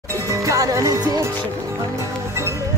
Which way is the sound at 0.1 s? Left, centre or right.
Right.